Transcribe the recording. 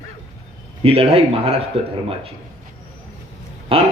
ही लढाई महाराष्ट्र धर्माची.